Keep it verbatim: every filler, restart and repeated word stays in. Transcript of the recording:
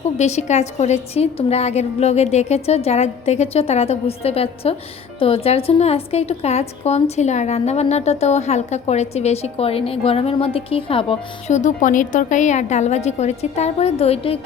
খুব বেশি কাজ করেছি, তোমরা আগের ব্লগে দেখেছো, যারা দেখেছো তারা তো বুঝতে পারছো। তো যার জন্য আজকে একটু কাজ কম ছিল, আর রান্নাবান্নাটা তো হালকা করেছি, বেশি করিনি। গরমের মধ্যে কি খাবো, শুধু পনির তরকারি আর ডালভাজি করেছি। তারপরে দই টই।